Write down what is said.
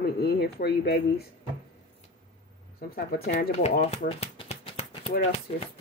In here for you, babies. Some type of tangible offer. What else here,